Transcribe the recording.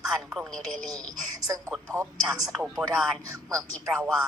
พันธ์กรุงนิวเดลี ซึ่งขุดพบจากสถูปโบราณเมืองปีปราวา